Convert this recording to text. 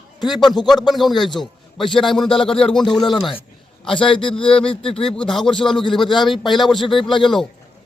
Free पण फुकट पण घेऊन घ्यायचो, पैसे नाही म्हणून त्याला कधी अडवून ठेवलेलं नाही. अशा रीतीने मी ती ट्रिप 10 वर्ष चालू केली. मग त्या मी पहिल्या वर्षी ट्रिपला गेलो.